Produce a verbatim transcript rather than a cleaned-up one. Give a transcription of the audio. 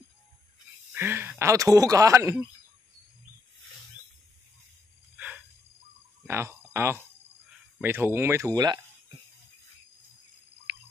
เอาถูก่อน เอาเอา ไม่ถูไม่ถูละ